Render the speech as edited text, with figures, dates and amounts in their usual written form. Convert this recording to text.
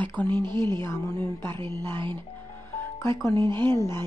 Kaikki on niin hiljaa mun ympärilläin. Kaikki on niin hellää.